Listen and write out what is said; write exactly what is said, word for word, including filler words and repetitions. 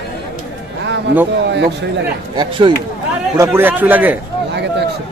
একশোই, পুরোপুরি একশোই লাগে। লাগে তো একশো।